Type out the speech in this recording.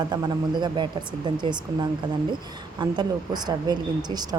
మనం ముందుగా బ్యాటర్ సిద్ధం చేసుకున్నాం కదండి. అంతలోపు స్టవ్ వెలిగించి స్టవ్.